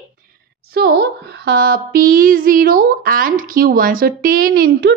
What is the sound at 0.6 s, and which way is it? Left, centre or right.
A woman's voice, right.